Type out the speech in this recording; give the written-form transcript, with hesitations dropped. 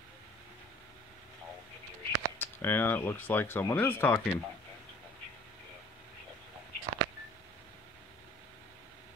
And it looks like someone is talking.